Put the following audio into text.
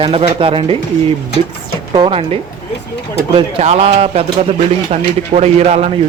ఎండబెడతారండి. ఈ bricks stone అండి. ఇప్పుడు చాలా పెద్ద పెద్ద బిల్డింగ్స్ అన్నిటికి కూడా ఈ రాళ్ళని యూజ్.